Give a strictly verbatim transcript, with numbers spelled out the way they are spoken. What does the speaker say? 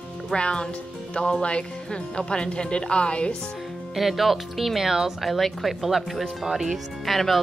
Round, doll-like, no pun intended, eyes. In adult females, I like quite voluptuous bodies. Annabelle.